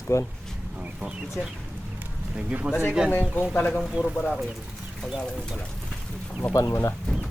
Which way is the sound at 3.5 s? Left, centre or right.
Left.